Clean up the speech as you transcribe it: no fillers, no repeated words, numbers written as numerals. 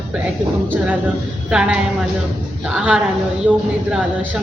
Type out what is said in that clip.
Acupuncture आलं, प्राणायाम आलं, आहार आलं, योग निद्रा आलं.